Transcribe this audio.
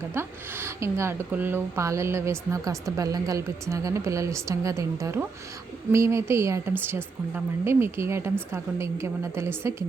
కదా. ఇంకా అటుకులు పాలల్లో వేసిన కాస్త బెల్లం కలిపించినా కానీ పిల్లలు ఇష్టంగా తింటారు. మేమైతే ఈ ఐటమ్స్ చేసుకుంటామండి. మీకు ఈ ఐటమ్స్ కాకుండా ఇంకేమన్నా తెలిస్తే కింద.